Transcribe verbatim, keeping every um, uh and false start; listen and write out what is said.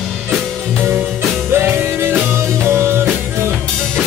Baby, don't you wanna go?